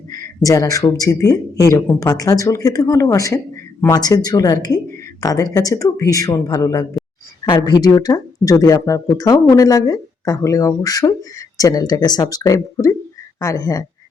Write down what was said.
যারা সবজি দিয়ে এইরকম পাতলা ঝোল খেতে ভালোবাসেন, মাছের ঝোল আর কি, তাদের কাছে তো ভীষণ ভালো লাগবে। আর ভিডিওটা যদি আপনার কোথাও মনে লাগে তাহলে অবশ্যই চ্যানেলটাকে সাবস্ক্রাইব করে, আর হ্যাঁ,